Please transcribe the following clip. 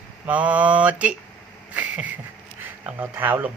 โมจิ เอาเงาเท้าลง